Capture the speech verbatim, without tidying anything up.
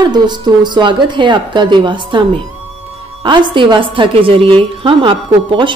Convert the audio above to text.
दोस्तों, स्वागत है आपका देवास्था में। आज देवास्था के जरिए हम आपको पौष।